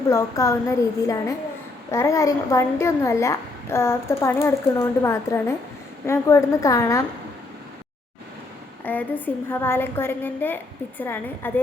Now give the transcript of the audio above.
ബ്ലോക്കാവുന്ന രീതിയിലാണ്. വേറെ കാര്യം വണ്ടിയൊന്നുമല്ല, അവിടുത്തെ പണി നടക്കുന്നതുകൊണ്ട് മാത്രമാണ്. ഞങ്ങൾക്ക് ഇവിടുന്ന് കാണാം. അതായത് സിംഹവാലൻ കുരങ്ങന്റെ പിക്ചറാണ്. അതേ.